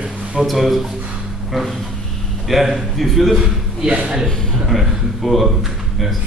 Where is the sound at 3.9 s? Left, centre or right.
Right.